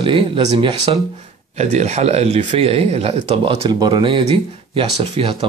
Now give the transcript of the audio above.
إيه؟ لازم يحصل ادي الحلقة الليفيه اهي، الطبقات البرانيه دي يحصل فيها.